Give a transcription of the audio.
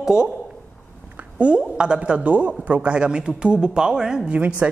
O adaptador para o carregamento Turbo Power, né, de 27